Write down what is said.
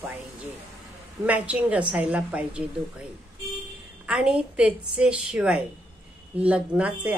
पाहिजे, मॅचिंग असायला पाहिजे दोघंही. आणि त्याच्याशिवाय लग्नाचे.